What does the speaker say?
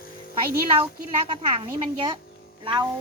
ไปนี้เราคิดแล้วกระถางนี้มันเยอะ เรา